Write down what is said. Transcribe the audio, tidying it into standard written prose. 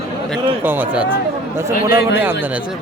একটু কম আছে। আচ্ছা আচ্ছা, মোটামুটি আমদানি আছে।